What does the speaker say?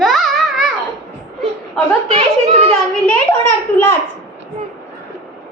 अगं, केस विंचरू दे, आम्ही लेट होणार तुलाच.